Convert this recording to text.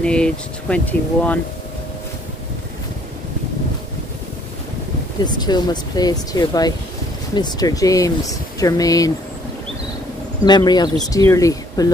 Age 21. This tomb was placed here by Mr. James Germain, memory of his dearly beloved.